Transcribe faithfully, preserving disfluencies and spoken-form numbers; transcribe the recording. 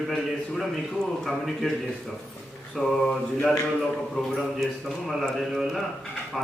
Prepare చేసి కూడా మీకు కమ్యూనికేట్ చేస్తాం. సో జిల్లా లెవెల్లో ఒక ప్రోగ్రామ్ చేస్తాము, మళ్ళీ అదే లెవెల్లో.